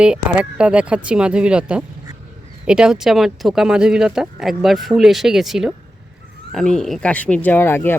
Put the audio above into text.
আর একটা দেখাচ্ছি মাধবীলতা। এটা হচ্ছে আমার থোকা মাধবীলতা, একবার ফুল এসে গেছিলো আমি কাশ্মীর যাওয়ার আগে।